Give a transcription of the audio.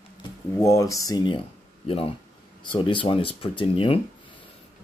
World Senior, you know. So this one is pretty new.